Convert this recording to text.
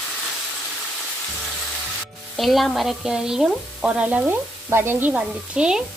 எல்லா மரக்கறியும் ஓரளவு வதங்கி வந்துச்சு.